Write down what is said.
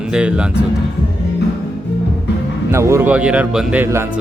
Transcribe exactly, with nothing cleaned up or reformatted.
ಬಂದೇ ಇಲ್ಲ ಅನ್ಸುತ್ತೆ. ಇನ್ನು ಊರಿಗೆ ಹೋಗಿರೋರು ಬಂದೇ ಇಲ್ಲ ಅನ್ಸುತ್ತೆ.